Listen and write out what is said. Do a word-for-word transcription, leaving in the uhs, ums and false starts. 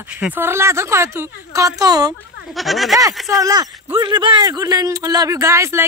ସରଲା ତ କହ ତୁ ଖତମ। ଏ, ସରଲା। Good bye, good night, love you guys, like.